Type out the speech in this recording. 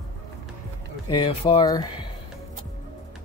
AFR.